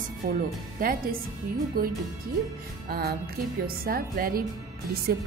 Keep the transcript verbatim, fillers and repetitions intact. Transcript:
Follow. That is, you going to keep um, keep yourself very disciplined.